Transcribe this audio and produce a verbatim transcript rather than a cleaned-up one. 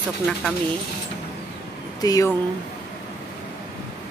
Pasok na kami. Ito yung